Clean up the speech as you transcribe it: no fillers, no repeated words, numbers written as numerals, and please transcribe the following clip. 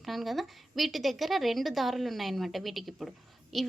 కదా, వీటి దగ్గర రెండు దారులు ఉన్నాయన్నమాట. వీటికి ఇప్పుడు.